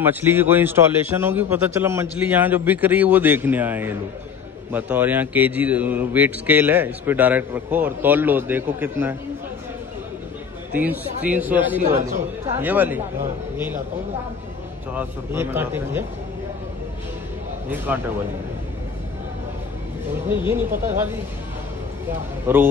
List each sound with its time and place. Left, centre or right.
0.0 s a man's voice: centre
10.7 s a man's voice: centre
11.8 s a man's voice: right
12.5 s a man's voice: centre
15.0 s a man's voice: centre
17.6 s a man's voice: centre
20.2 s a man's voice: centre
22.5 s a man's voice: centre